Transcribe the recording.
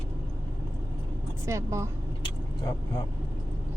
แซ่บบ่ ครับครับ.